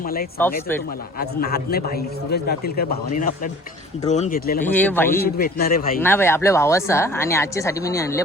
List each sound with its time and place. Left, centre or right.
0.0 s a man's voice: left
4.6 s speech: centre
5.2 s a man's voice: left
6.0 s speech: centre